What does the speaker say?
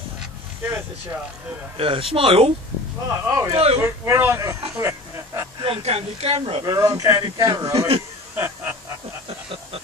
Give us a chance, you know. Yeah, smile. Right, oh yeah, we're on. We're on candid camera. We're on candid camera, are we?